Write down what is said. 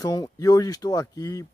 E hoje estou aqui.